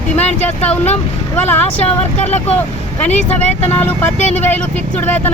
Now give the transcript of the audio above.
Demand చేస్తూ ఉన్నాం. ఇవాళ ఆశా వర్కర్లకు కనీస వేతనాలు 18,000 ఫిక్స్డ్ వేతనం.